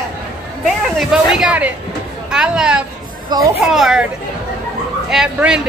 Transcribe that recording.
Barely, but we got it. I laughed so hard at Brendan.